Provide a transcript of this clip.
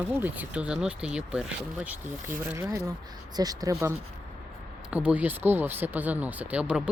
Вулиці, то заносьте її першу. Бачите, який врожай, ну це ж треба обов'язково все позаносити. Обробити.